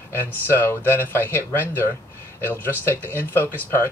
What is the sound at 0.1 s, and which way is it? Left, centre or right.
Speech, left.